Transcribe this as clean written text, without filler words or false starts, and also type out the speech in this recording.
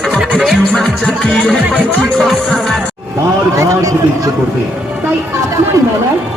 বারবার খেতে ইচ্ছে করবে। তাই আপনার মেলার।